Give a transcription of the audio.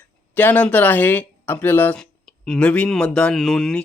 त्यानंतर आहे आपल्याला नवीन मतदान नोंदणी.